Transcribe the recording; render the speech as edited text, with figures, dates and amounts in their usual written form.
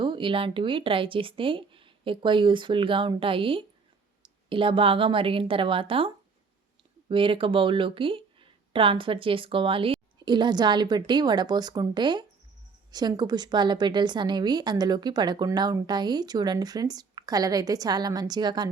ఇలాంటివి ట్రై చేస్తే ఎక్కువ యూస్ఫుల్గా ఉంటాయి. ఇలా బాగా మరిగిన తర్వాత వేరొక బౌల్లోకి ట్రాన్స్ఫర్ చేసుకోవాలి. ఇలా జాలి పెట్టి వడపోసుకుంటే శంకు పుష్పాల పెటల్స్ అనేవి అందులోకి పడకుండా ఉంటాయి. చూడండి ఫ్రెండ్స్, కలర్ అయితే చాలా మంచిగా.